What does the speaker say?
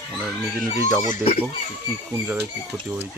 মানে নিজে নিজেই যাবো, দেখবো কি কোন জায়গায় কী ক্ষতি হয়েছে।